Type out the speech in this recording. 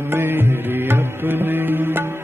मेरी अपने।